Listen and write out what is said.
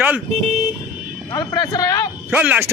चल। चल प्रेशर है। चल लास्ट।